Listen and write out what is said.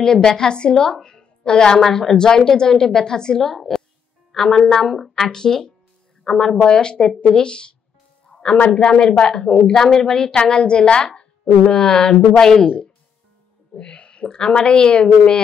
ব্যথা ছিল, আমার জয়েন্টে জয়েন্টে ব্যথা ছিল। আমার নাম আখি, আমার বয়স 33। আমার গ্রামের বাড়ি টাঙ্গাইল জেলা, ডুবাইল। আমার এই